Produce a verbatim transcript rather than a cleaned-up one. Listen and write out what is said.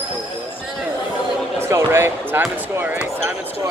Let's go, Ray. Time and score, Ray. Time and score.